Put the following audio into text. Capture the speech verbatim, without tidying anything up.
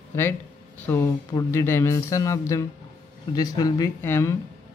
right? So put the dimension of them. So this will be M.